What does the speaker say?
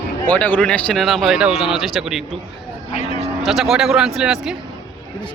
কয়টা গরু নিয়ে আসছেন এরা, আমরা এটাও জানার চেষ্টা করি একটু। চাচা, কয়টা গরু আনছিলেন আজকে?